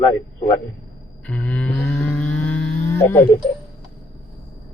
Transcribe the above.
ไร่สวน อืม แต่ก็